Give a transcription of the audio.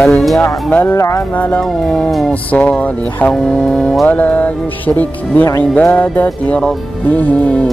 فليعمل عملا صالحا ولا يشرك بعبادة ربه.